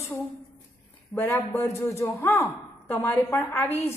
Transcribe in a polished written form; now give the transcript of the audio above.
છું. બરાબર જોજો. હા, તમારે પણ આવી જ.